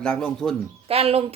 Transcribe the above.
นักลงทุน การลง